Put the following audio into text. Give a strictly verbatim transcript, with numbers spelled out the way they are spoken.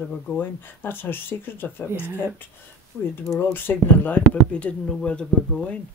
They were going. That's how secretive it was Yeah. kept. We were all signalled out, but we didn't know where they were going.